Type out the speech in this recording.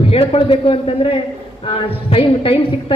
ಹೇಳ್ಕೊಳ್ಬೇಕು ಅಂತಂದರೆ ಟೈಮ್ ಸಿಗ್ತಾ.